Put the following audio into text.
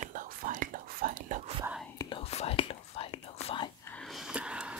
Lo-fi, lo-fi, lo-fi, lo-fi, lo-fi, lo-fi.